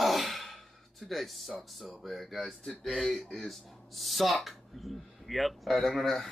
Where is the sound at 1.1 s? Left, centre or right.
Centre.